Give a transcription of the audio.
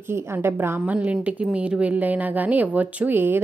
అంటే బ్రాహ్మణుల ఇంటికి మీరు వెళ్ళైనా కానీ ఇవ్వచ్చు.